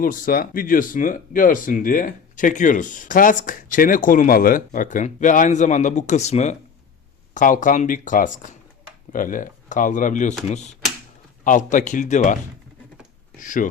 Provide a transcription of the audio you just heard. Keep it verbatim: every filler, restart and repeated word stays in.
Olursa videosunu görsün diye çekiyoruz. Kask çene korumalı bakın ve aynı zamanda bu kısmı kalkan bir kask. Böyle kaldırabiliyorsunuz. Altta kilidi var. Şu.